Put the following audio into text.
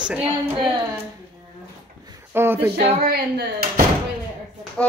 And the shower and the toilet are separate.